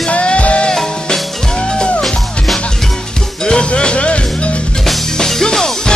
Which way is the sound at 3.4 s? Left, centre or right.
Left.